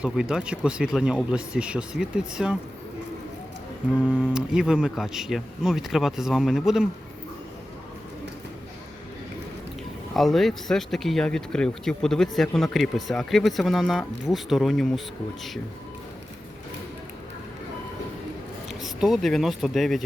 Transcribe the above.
Світловий датчик освітлення області, що світиться. І вимикач є. Ну, відкривати з вами не будемо. Але все ж таки я відкрив. Хотів подивитися, як вона кріпиться. А кріпиться вона на двосторонньому скотчі. 199.